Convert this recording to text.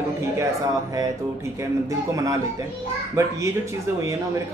ठीक है ऐसा है तो ठीक है, दिल को मना लेते हैं। बट ये जो चीज़ें हुई हैं ना मेरे।